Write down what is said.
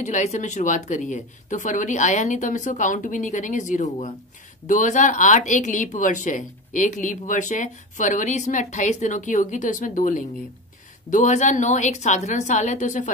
जुलाई से हमने शुरुआत करी है तो फरवरी आया नहीं तो हम इसको काउंट भी नहीं करेंगे, 0 हुआ। 2008 एक लीप वर्ष है, एक लीप वर्ष है, फरवरी इसमें 28 दिनों की होगी तो इसमें 2 लेंगे। 2009 एक साधारण साल है तो इसमें।